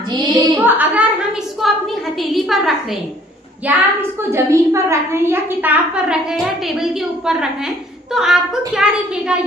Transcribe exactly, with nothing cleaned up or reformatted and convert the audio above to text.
देखो, अगर हम इसको अपनी हथेली पर रख रहे हैं या आप इसको जमीन पर रखें या किताब पर रखें या टेबल के ऊपर रखें तो आपको क्या दिखेगा?